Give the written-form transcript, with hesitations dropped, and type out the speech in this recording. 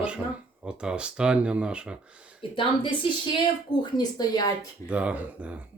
Одна. Ота остання наша. І там десь іще в кухні стоять. Да.